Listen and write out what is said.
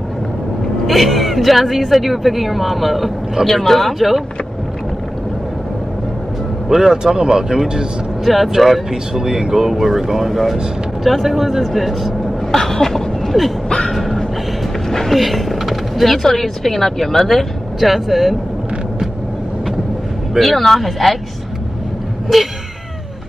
Johnson, you said you were picking your mom up. Your mom? Joke? What are y'all talking about? Can we just Johnson drive peacefully and go where we're going, guys? Johnson, who is this bitch? You told her you was picking up your mother? Johnson. Babe. You don't know I'm his ex?